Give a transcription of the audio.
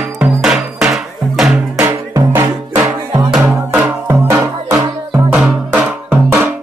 (no speech)